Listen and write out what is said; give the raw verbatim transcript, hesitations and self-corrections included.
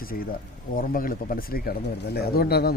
ചെയ്ത ഓർമ്മകൾ ഇപ്പോൾ മനസ്സിലേക്ക് കടന്നു വരുന്നത് അല്ലേ? അതുകൊണ്ടാണ്.